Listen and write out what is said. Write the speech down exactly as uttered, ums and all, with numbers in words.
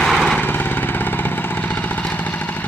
(no speech)